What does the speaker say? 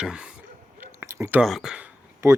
Так.